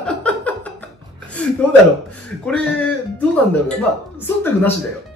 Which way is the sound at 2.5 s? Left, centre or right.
Centre.